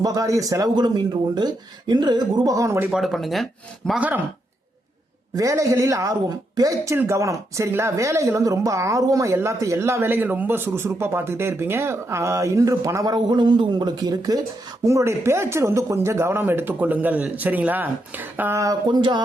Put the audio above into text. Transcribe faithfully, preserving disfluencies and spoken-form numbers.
சுபகாரிய செலவுகளும் இன்று உண்டு. இன்று குரு பகவான் வழிபாடு பண்ணுங்க. மகரம், வேலைகளில் ஆர்வம், பேச்சில் கவனம். சரிங்களா? வேலைகள் வந்து ரொம்ப ஆர்வமாக எல்லாத்தையும் எல்லா வேலைகளும் ரொம்ப சுறுசுறுப்பாக பார்த்துக்கிட்டே இருப்பீங்க. இன்று பணவரவுகளும் வந்து உங்களுக்கு இருக்கு. உங்களுடைய பேச்சில் வந்து கொஞ்சம் கவனம் எடுத்துக்கொள்ளுங்கள். சரிங்களா? கொஞ்சம்.